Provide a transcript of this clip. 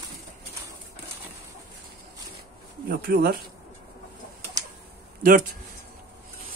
Yapıyorlar. 4.